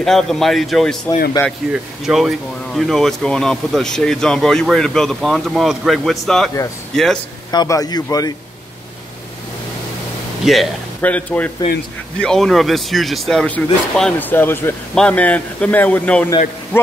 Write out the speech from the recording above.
Have the mighty Joey Slam back here. You Joey, know you know what's going on. Put those shades on, bro. You ready to build a pond tomorrow with Greg Wittstock? Yes. Yes? How about you, buddy? Yeah. Predatory Fins, the owner of this huge establishment, this fine establishment, my man, the man with no neck,